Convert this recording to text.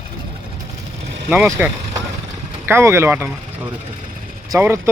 नमस्कार, काय बघेल वाटाणा? 74.